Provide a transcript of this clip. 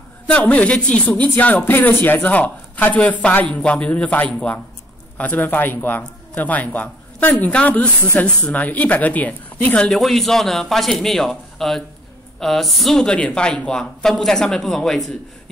那我们有些技术，你只要有配对起来之后，它就会发荧光，比如这边就发荧光，好，这边发荧光，这边发荧光。那你刚刚不是10乘10吗？有100个点，你可能流过去之后呢，发现里面有15个点发荧光，分布在上面不同位置。